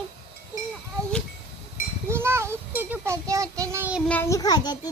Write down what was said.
ये ना इसके जो पत्ते होते हैं ना, ये मैं नहीं खा जाती।